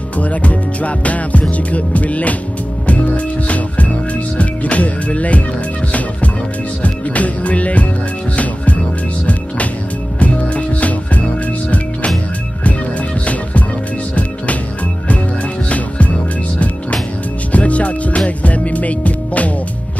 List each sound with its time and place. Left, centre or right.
0.2 s music: left
3.4 s music: left
6.8 s music: left
10.1 s music: left
17.5 s music: left